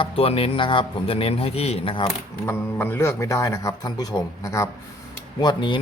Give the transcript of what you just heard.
ตัวเน้นนะครับ ผมจะเน้นให้ที่นะครับ มันเลือกไม่ได้นะครับ ท่านผู้ชมนะครับ งวดนี้